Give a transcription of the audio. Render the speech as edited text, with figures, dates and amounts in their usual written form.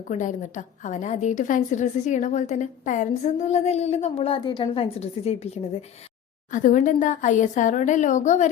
ഉണ്ടായിരുന്നു കേട്ടോ. അവൻ ആദ്യമായിട്ട് ഫാൻസി ഡ്രസ്സ് ചെയ്യണ പോലെ തന്നെ പാരൻസ് എന്നുള്ള നിലയിൽ നമ്മൾ ആദ്യമായിട്ടാണ് ഫാൻസി ഡ്രസ്സ് ചെയ്യിപ്പിക്കുന്നത്. അതുകൊണ്ട് എന്താ ISROയുടെ ലോഗോ വരെ.